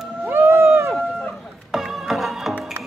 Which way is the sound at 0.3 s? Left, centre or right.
Right.